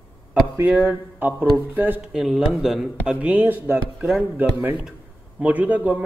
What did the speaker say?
Appeared a protest in London against the current government, मौजूदा government.